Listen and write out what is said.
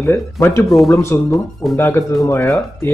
മറ്റു പ്രോബ്ലംസ് ഒന്നും ഉണ്ടാക്കാത്തതുമായ.